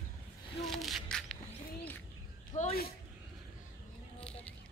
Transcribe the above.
2, 3, hold.